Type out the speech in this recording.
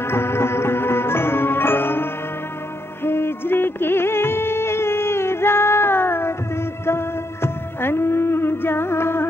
हिज्र की रात का अंजाम।